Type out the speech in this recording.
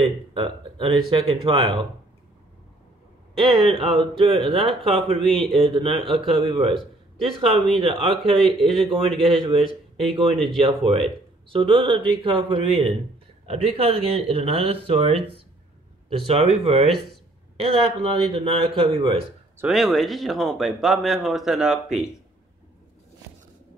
On his second trial. And our third and last card for the reading is the Nine of Cups reverse. This card means that R. Kelly isn't going to get his wish and he's going to jail for it. So those are three cards for the reading. Our three cards again is the Nine of Swords, the Star reverse, and last but not least the Nine of Cups reverse. So anyway, this is your home by Bob Man Home sign out. Peace.